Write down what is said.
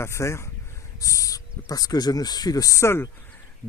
À faire, parce que je ne suis le seul.